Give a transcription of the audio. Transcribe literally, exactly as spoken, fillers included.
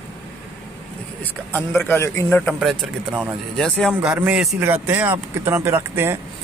देखिए इसका अंदर का जो इनर टेम्परेचर कितना होना चाहिए। जैसे हम घर में एसी लगाते हैं, आप कितना पे रखते हैं।